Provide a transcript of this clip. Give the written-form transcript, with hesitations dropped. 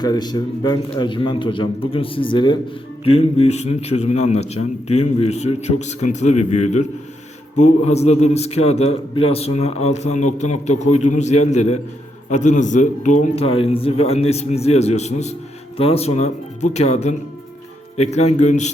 Kardeşlerim, ben Ercüment Hocam. Bugün sizlere düğüm büyüsünün çözümünü anlatacağım. Düğüm büyüsü çok sıkıntılı bir büyüdür. Bu hazırladığımız kağıda biraz sonra altına nokta nokta koyduğumuz yerlere adınızı, doğum tarihinizi ve anne isminizi yazıyorsunuz. Daha sonra bu kağıdın ekran görüntüsünü